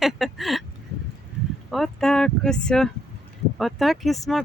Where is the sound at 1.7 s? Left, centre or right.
Centre.